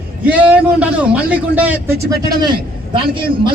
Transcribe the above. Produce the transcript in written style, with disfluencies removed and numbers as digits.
ఏమి ఉండదు, మళ్ళీ కుండే తెచ్చి పెట్టడమే. దానికి.